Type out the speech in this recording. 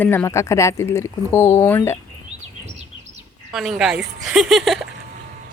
ನಮ್ಮ ಅಕ್ಕ ಕರೆ ಆತಿದ್ಲು ರೀ ಕುಂತ್ಕೊಂಡು. Morning guys.